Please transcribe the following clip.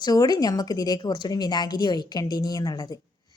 നമുക്ക് ഇതിലേക്ക് കുറച്ചുകൂടി വിനാഗിരി ഒഴിക്കണ്ടിനി എന്നുള്ളത്.